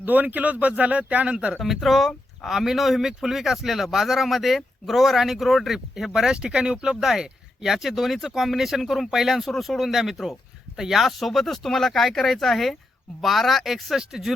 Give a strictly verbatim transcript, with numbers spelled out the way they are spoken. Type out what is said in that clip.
दोन किलोच बस झालं. त्यानंतर मित्र, अमिनो ह्युमिक फुलविक असलेलं बाजारामध्ये ग्रोवर आणि ग्रोवर ड्रिप हे बऱ्याच ठिकाणी उपलब्ध आहे. याचे दोन्हीचं कॉम्बिनेशन करून पहिल्यांदा सुरू सोडून द्या मित्रो. तर यासोबतच तुम्हाला काय करायचं आहे, बारा एकसष्ट झिरो.